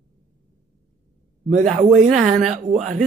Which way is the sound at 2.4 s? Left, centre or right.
Right.